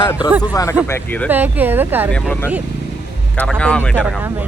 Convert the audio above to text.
Dress സാധനമൊക്കെ pack ചെയ്ത് pack ചെയ്ത് നമ്മളൊന്ന് കറങ്ങാൻ വേണ്ടി ഇറങ്ങാൻ.